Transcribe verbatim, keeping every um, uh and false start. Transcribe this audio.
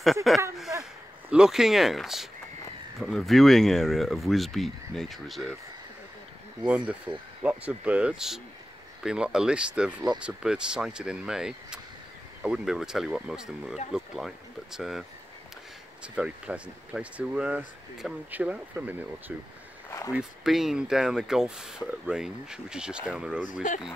Looking out from the viewing area of Whisby Nature Reserve. Wonderful. Lots of birds. Been a list of lots of birds sighted in May. I wouldn't be able to tell you what most of them looked like, but uh, it's a very pleasant place to uh, come and chill out for a minute or two. We've been down the golf range, which is just down the road, Whisby.